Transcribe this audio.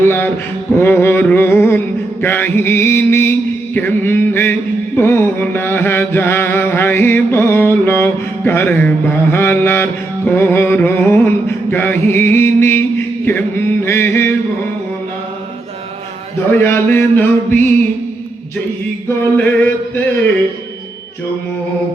করুণ কাহিনী কেমনে বলা যায় বলো, কারবালার করুণ কাহিনী কেমনে বলা। দয়াল নবী যেই গলেতে চুমু।